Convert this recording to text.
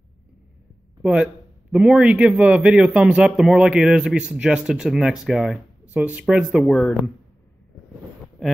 But the more you give a video thumbs up, the more likely it is to be suggested to the next guy. So it spreads the word.